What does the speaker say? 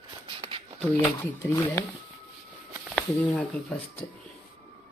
283ல் சிறுவினாக்கள் first.